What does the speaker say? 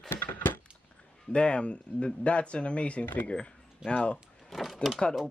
Damn, that's an amazing figure. Now, to cut open.